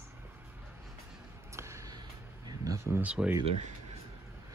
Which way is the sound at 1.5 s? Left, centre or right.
Centre.